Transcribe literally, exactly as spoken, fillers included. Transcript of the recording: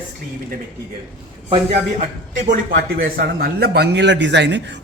സ്ലീവിന്റെ material Punjabi അടിപൊളി party wears ആണ്. നല്ല ഭംഗിയുള്ള ഡിസൈൻ.